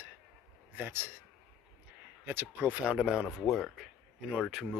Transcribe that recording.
That's a profound amount of work in order to move.